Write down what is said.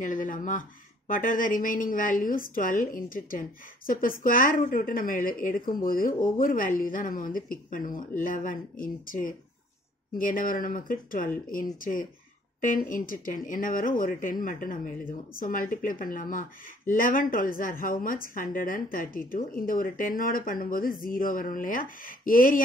எழுதலாமா? What are the remaining values? 12 into 10. So இப்போ square root விட்டு நம்ம எடுக்கும்போது ஒவ்வொரு வேல்யூ தான் நம்ம வந்து பிக் பண்ணுவோம். 11 இன்ட்டு இங்கே என்ன வரும் நமக்கு? 12 into 10 into 10 என்ன வரும்? ஒரு 10 மட்டும் நம்ம எழுதுவோம். ஸோ மல்டிப்ளை பண்ணலாமா? 11 12 are how much? 132. இந்த ஒரு 10ஓட பண்ணும்போது 0 வரும் இல்லையா? ஏரியா.